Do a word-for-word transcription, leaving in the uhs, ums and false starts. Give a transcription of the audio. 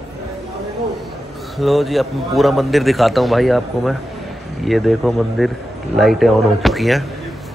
लो जी, अपना पूरा मंदिर दिखाता हूँ भाई आपको मैं। ये देखो मंदिर, लाइटें ऑन हो चुकी हैं।